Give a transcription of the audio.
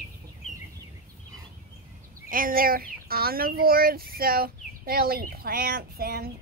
And they're omnivores, so they'll eat plants and